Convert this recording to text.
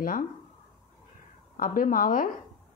அப்படியே மாவை.